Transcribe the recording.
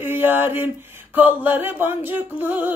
Yarim, kolları boncuklu.